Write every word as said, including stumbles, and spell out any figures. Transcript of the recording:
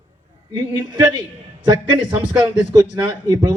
ఇంటని చక్కని సంస్కారం తీసుకొచ్చిన ఈ ప్రభుత్వం.